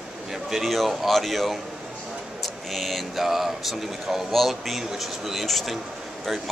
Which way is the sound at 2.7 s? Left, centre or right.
Centre.